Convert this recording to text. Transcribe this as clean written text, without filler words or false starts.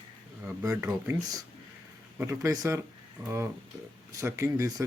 bird droppings. Butterflies are sucking these.